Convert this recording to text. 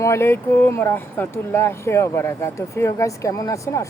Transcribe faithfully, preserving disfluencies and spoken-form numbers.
আলাইকুম রহমতুল্লাহ বারাকাতু। প্রিয় গাইস, কেমন আছেন? আশা